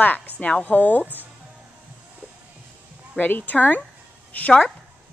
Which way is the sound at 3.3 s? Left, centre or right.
Left.